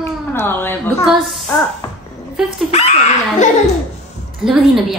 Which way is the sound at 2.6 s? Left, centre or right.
Left.